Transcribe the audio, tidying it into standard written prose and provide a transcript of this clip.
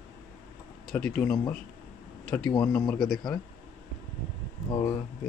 32 number, 31 number का दिखा रहा है। और।